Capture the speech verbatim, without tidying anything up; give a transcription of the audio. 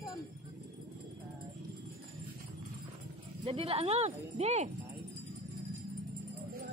Jadi la anak, di.